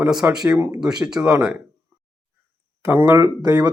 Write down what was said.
മനസാക്ഷിയും ദുഷിച്ചതാണ്. തങ്ങൾ.